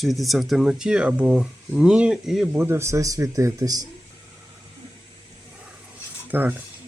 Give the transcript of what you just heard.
Світиться в темноті або ні, і буде все світитись. Так.